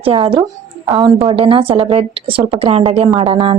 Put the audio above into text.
ಆದರೂ ಅವನ ಬರ್ಡೇನ ಸೆಲೆಬ್ರೇಟ್ ಸ್ವಲ್ಪ ಗ್ರ್ಯಾಂಡಾಗೆ ಮಾಡೋಣ.